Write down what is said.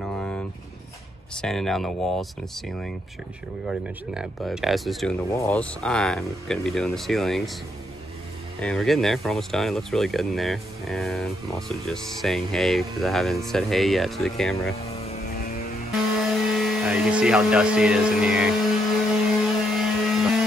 On sanding down the walls and the ceiling. I'm sure we've already mentioned that, but Chaz is doing the walls. I'm gonna be doing the ceilings. And we're getting there. We're almost done. It looks really good in there. And I'm also just saying hey because I haven't said hey yet to the camera. You can see how dusty it is in here.